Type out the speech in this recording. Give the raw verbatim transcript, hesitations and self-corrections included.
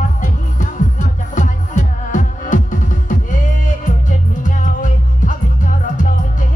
អីថាមីងោចាក់ក្បាច់ណាអេចូលចិត្តមីងោអមីងោរំលយទេ។